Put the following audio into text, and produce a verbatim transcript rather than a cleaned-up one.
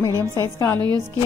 Medium size का आलू use किया।